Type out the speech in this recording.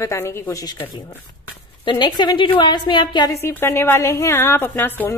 बताने की कोशिश कर रही हूँ। तो नेक्स्ट 72 आवर्स में आप क्या रिसीव करने वाले हैं? आप अपना सोल।